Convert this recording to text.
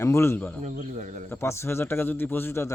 Ambulance ভাড়া। তা 5-6 হাজার টাকা যদি 25 টাকা।